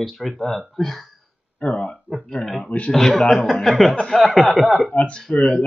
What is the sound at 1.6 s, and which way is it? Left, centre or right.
Speech, left.